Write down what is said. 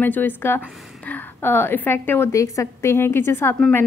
में जो इसका इफ़ेक्ट है वो देख सकते हैं कि जिस हाथ में मैंने।